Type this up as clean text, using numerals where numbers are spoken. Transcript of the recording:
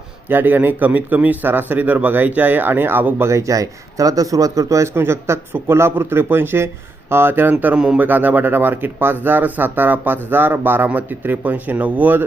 या ठिकाणी कमीत कमी सरासरी दर बघायचे आहे आणि आवक बघायची आहे. चला तर सुरुवात करतो आहे. करू शकता कोल्हापूर 5300, त्यानंतर मुंबई कांदा बटाटा मार्केट 5000, सातारा 5000, बारामती 5390.